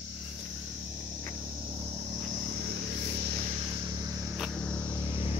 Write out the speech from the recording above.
(no speech)